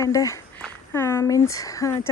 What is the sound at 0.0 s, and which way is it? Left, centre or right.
Speech, centre.